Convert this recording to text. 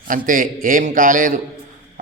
అంతే, ఏం కాలేదు.